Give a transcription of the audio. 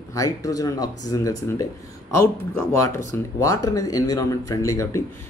Hydrogen and oxygen కలిసిందంటే అవుట్పుట్గా water వస్తుంది. Water అనేది ఎన్విరాన్మెంట్ ఫ్రెండ్లీ కాబట్టి.